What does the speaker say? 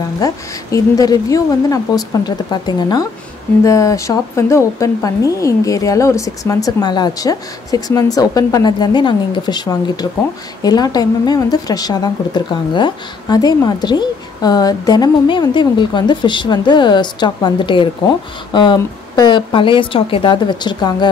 இந்த ரிவ்யூ வந்து நான் போஸ்ட் பண்ணுறது பார்த்திங்கன்னா, இந்த ஷாப் வந்து ஓப்பன் பண்ணி எங்கள் ஏரியாவில் ஒரு 6 மந்த்ஸுக்கு மேலே ஆச்சு. 6 மந்த்ஸ் ஓப்பன் பண்ணதுலேருந்தே நாங்கள் இங்கே ஃபிஷ் வாங்கிட்டுருக்கோம். எல்லா டைமுமே வந்து ஃப்ரெஷ்ஷாக தான் கொடுத்துருக்காங்க. அதே மாதிரி தினமுமே வந்து இவங்களுக்கு வந்து ஃபிஷ் வந்து ஸ்டாக் வந்துகிட்டே இருக்கும். இப்போ பழைய ஸ்டாக் ஏதாவது வச்சுருக்காங்க.